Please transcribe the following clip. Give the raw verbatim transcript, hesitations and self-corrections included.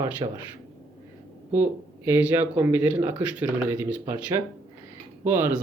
Parça var. Bu E C A kombilerin akış türbünü dediğimiz parça. Bu arıza.